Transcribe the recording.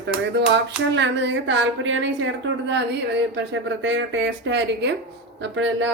ഇത് ഓപ്ഷനിലാണ്, നിങ്ങൾക്ക് താല്പര്യമാണെങ്കിൽ ചേർത്ത് കൊടുത്താൽ മതി. പക്ഷേ പ്രത്യേക ടേസ്റ്റ് ആയിരിക്കും. അപ്പോഴെല്ലാം.